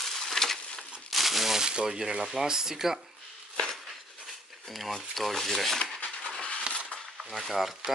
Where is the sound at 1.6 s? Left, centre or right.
Centre.